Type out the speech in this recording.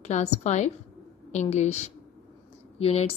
Class 5 English, Unit.